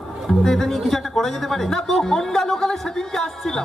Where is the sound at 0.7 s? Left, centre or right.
Centre.